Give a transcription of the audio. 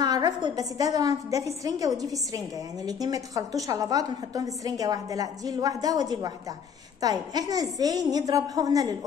هعرفكم بس ده طبعا ده في سرنجه ودي في سرنجه، يعني الاتنين ما يتخلطوش على بعض ونحطهم في سرنجه واحدة، لا دي لوحدها ودي لوحدها. طيب إحنا إزاي نضرب حقنه؟